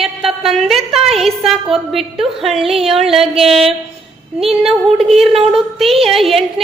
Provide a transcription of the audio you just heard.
ಎತ್ತ ತಂದೆ ತಾಯಿ ಸಾಕೋದ್ ಬಿಟ್ಟು ಹಳ್ಳಿಯೊಳಗೆ ನಿನ್ನ ಹುಡುಗಿರ್ ನೋಡುತ್ತೀಯ ಎಂಟನೇ.